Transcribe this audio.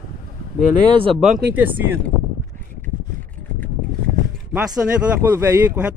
Beleza? Banco em tecido. Maçaneta da cor do veículo,